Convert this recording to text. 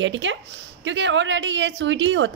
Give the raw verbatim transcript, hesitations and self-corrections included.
है, ठीक है, क्योंकि ऑलरेडी ये स्वीट ही होता।